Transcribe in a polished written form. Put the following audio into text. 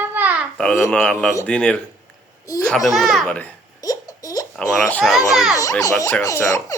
তারা যেন আল্লাহর দ্বীনের খাদেম হতে পারে। আমার আশা, আমার এই বাচ্চা কাচ্চা।